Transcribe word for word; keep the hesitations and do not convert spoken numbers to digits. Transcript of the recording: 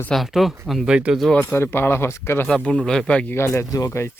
સાટો અને ભાઈ તો જો અત્યારે પાળા હોસ કરે, સાબુન લોહી ભાગી ગાલે. જો ગાઈસ.